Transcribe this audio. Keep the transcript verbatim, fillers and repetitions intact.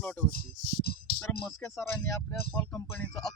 प्लॉटवरती. तर मस्के सरांनी आपल्या सॉल कंपनीचं.